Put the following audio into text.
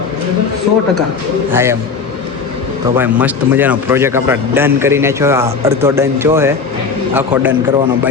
100%. હા, એમ તો ભાઈ મસ્ત મજાનો પ્રોજેક્ટ આપણે ડન કરી નાખ્યો. આ અડધો ડન ચો હે, આખો ડન કરવાનો.